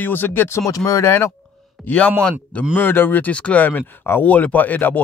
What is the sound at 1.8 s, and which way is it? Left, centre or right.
Speech, centre.